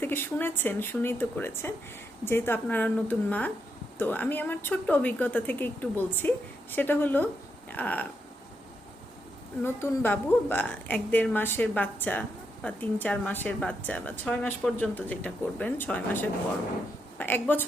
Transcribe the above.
থেকে শুনেছেন, শুনেই তো করেছেন। যেহেতু আপনারা নতুন মা, তো আমি আমার ছোট্ট অভিজ্ঞতা থেকে একটু বলছি। সেটা হলো, নতুন বাবু বা 1-1.5 মাসের বাচ্চা বা 3-4 মাসের বাচ্চা বা 6 মাস পর্যন্ত যেটা করবেন, 6 মাসের পর বা 1 বছর।